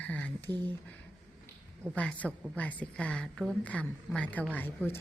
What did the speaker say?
หารที่ อุบาสกอุบาสิการ่วมทำมาถวายบูชา